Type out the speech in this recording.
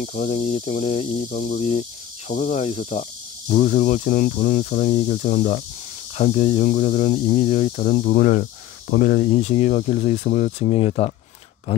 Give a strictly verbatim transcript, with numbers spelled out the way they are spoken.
과정이기 때문에 이 방법이 효과가 있었다. 무엇을 볼지는 보는 사람이 결정한다. 한편 연구자들은 이미지의 다른 부분을 보면 인식이 바뀔 수 있음을 증명했다.